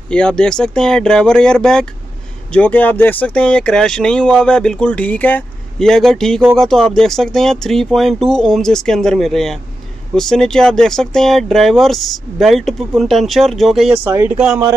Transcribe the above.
ये आप देख सकते हैं driver air bag, जो कि आप देख सकते हैं ये क्रैश नहीं हुआ हुआ है, बिल्कुल ठीक है। ये अगर ठीक होगा तो आप देख सकते हैं 3.2 ओम्स इसके अंदर मिल रहे हैं। उससे नीचे आप देख सकते हैं drivers belt tensioner, जो कि ये साइड का हमारा।